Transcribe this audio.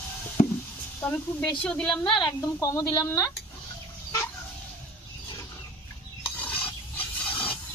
তো আমি খুব বেশিও দিলাম না আর একদম কমও দিলাম না।